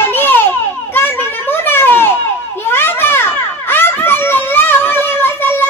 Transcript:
लिए कामिल नमूना है। लिहाजा आप सल्लल्लाहु अलैहि वसल्लम।